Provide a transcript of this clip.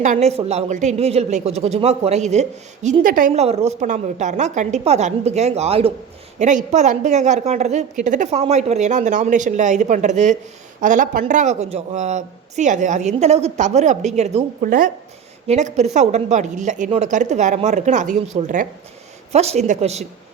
வேண்டான்னே சொல்ல. அவங்கள்ட்ட individual play கொஞ்சம் கொஞ்சமாக குறையுது. இந்த டைமில் அவர் ரோஸ்ட் பண்ணாமல் விட்டார்னா கண்டிப்பாக அது அன்பு கேங் ஆகிடும். ஏன்னா இப்போ அது அன்பு கேங்காக இருக்கான்றது கிட்டத்தட்ட ஃபார்ம் ஆகிட்டு வருது. ஏன்னா அந்த நாமினேஷனில் இது பண்ணுறது அதெல்லாம் பண்ணுறாங்க கொஞ்சம். அது எந்த அளவுக்கு தவறு அப்படிங்கிறதும் எனக்கு பெருசாக உடன்பாடு இல்லை. என்னோடய கருத்து வேறு மாதிரி இருக்குன்னு அதையும் சொல்கிறேன். ஃபர்ஸ்ட் இந்த கொஷின்.